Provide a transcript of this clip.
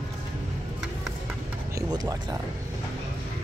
He would like that.